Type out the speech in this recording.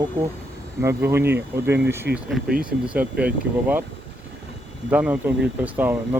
Року на двигуні 1,6 MPI 75 кВт. Даний автомобіль представлений на